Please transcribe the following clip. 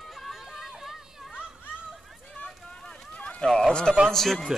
Ja, auf der Bahn 7.